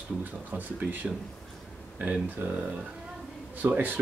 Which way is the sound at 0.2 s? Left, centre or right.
Right.